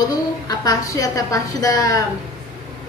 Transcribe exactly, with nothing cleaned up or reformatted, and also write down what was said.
A parte, até a parte da...